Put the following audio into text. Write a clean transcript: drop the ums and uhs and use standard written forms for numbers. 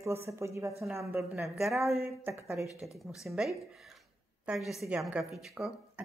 Se podívat, co nám blbne v garáži, tak tady ještě teď musím být. Takže si dělám kafíčko a